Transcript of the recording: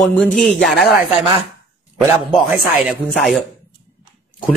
นพื้นที่อยากได้เท่าไหร่ใส่มา เวลาผมบอกให้ใส่เนี่ยคุณใส่เถอะ คุณ